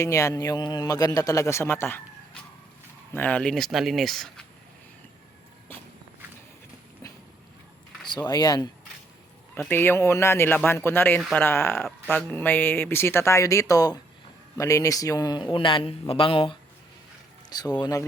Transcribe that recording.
Yan, yung maganda talaga sa mata. Na linis na linis. So ayan. Pati yung una, nilabhan ko na rin para pag may bisita tayo dito, malinis yung unan, mabango. So,